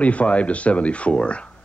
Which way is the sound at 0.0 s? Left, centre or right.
Left.